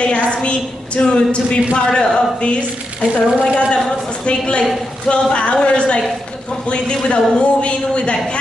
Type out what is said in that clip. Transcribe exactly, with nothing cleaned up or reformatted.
They asked me to, to be part of this. I thought, oh my God, that must take like twelve hours, like completely without moving, with a